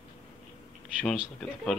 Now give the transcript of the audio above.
She wants to look at the photo.